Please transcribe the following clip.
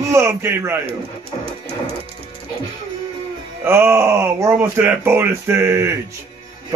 Love Kane Ryu. Oh, we're almost to that bonus stage.